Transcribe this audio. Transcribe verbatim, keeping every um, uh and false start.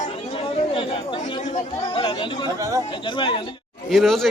ఈరోజు.